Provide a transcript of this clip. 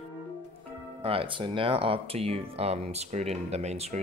Alright, so now after you've screwed in the main screws